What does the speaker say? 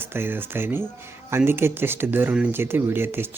వస్తాయని. అందుకే జస్ట్ దూరం నుంచి అయితే వీడియో తీసి.